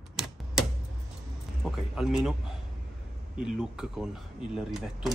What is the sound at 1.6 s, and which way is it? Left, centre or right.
Speech, centre.